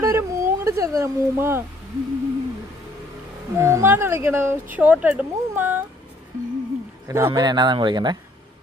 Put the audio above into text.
ഒരു മൂങ്ങട് ചേർന്ന മൂമ മൂമാന്ന് വിളിക്കണ ഷോർട്ടായിട്ട് മൂമ. പിന്നെ അമ്മേനെ എന്നാ വിളിക്കണ്ടേ?